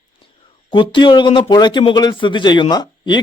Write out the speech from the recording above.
കുത്തിയൊഴുകുന്ന പുഴയ്ക്ക് മുകളിൽ സ്ഥിതി ചെയ്യുന്ന ഈ